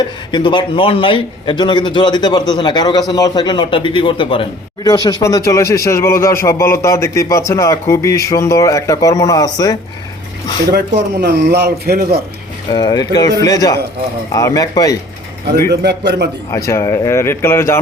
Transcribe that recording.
কিন্তু বাট নর নাই, এর জন্য কিন্তু জোড়া দিতে পারতেছে না। কারো কাছে নর থাকলে নরটা বিক্রি করতে পারেন। ভিডিও শেষ প্রান্তে চলে এসেছি, শেষ ভালো যার সব ভালো তা দেখতেই পাচ্ছেন। আর খুবই সুন্দর একটা কর্মনা আছে। এটা ভাই কর্মনা লাল ফেলেজার। Red colour ফ্লেজা। হ্যাঁ। আর ম্যাকপাই। আর এটা ম্যাকপাইয়ের মাদি। আচ্ছা, রেড কালারের।